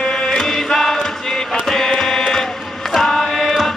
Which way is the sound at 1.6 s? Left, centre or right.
Centre.